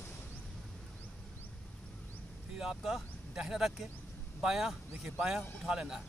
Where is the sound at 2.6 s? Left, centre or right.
Centre.